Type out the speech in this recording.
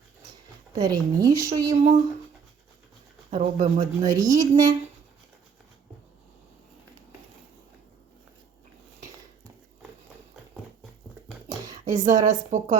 Перемішуємо, робимо однорідне. І зараз поки